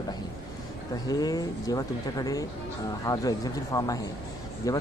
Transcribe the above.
आहे. तर हे जेव्हा तुमच्याकडे हा जो एक्झाम्शन फॉर्म आहे, जेव्हा